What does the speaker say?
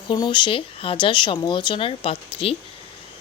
তখনও সে হাজার সমালোচনার পাত্রী।